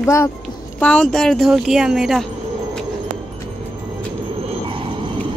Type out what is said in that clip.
पाँव दर्द हो गया मेरा।